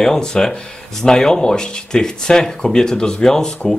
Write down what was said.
Znajomość tych cech kobiety do związku.